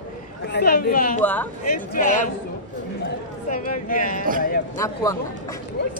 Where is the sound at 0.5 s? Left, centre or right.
Left.